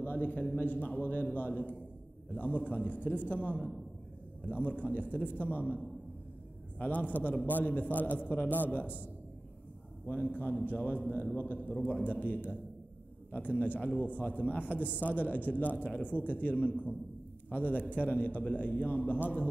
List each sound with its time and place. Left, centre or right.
0.0 s a man's voice: left
13.6 s a man's voice: left